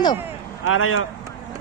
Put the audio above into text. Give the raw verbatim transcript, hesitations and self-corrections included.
Arayo.